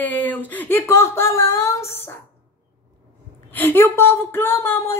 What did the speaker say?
E corta a lança. E o povo clama a Moisés.